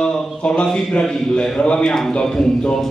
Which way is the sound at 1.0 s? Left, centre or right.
Left.